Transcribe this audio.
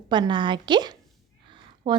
ಉಪ್ಪನ್ನು ಹಾಕಿ.